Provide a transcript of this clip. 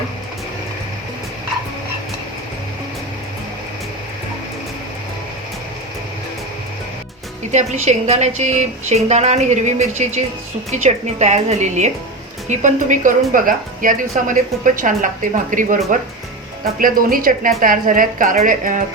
इथे आपली शेंगदाणा आणि हिरवी मिरचीची सुकी चटणी तयार झालेली आहे. ही पण तुम्ही करून बघा, या दिवसामध्ये खूपच छान लागते भाकरीबरोबर. आपल्या दोन्ही चटण्या तयार झाल्या आहेत.